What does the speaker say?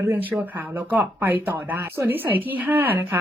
เรื่องชั่วคราวแล้วก็ไปต่อได้ ส่วนนิสัยที่ 5 นะคะ